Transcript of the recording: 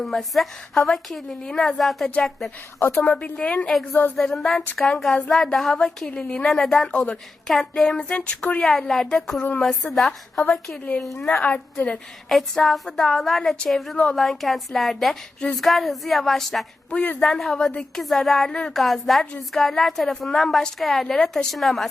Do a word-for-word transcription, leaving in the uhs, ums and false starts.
Hava kirliliğini azaltacaktır. Otomobillerin egzozlarından çıkan gazlar da hava kirliliğine neden olur. Kentlerimizin çukur yerlerde kurulması da hava kirliliğini arttırır. Etrafı dağlarla çevrili olan kentlerde rüzgar hızı yavaşlar. Bu yüzden havadaki zararlı gazlar rüzgarlar tarafından başka yerlere taşınamaz.